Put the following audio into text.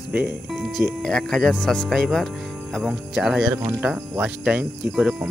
যে 1000 সাবস্ক্রাইবার এবং 4000 ঘন্টা ওয়াচ টাইম কী করে।